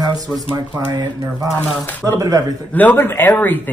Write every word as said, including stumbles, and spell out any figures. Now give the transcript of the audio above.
House was my client, Nirvana, a little bit of everything. A little bit of everything.